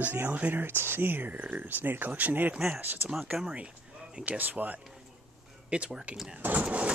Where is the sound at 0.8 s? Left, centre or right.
Right.